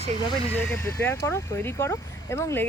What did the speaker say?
সেইভাবে নিজেদেরকে প্রিপেয়ার করো, তৈরি করো এবং লেগে।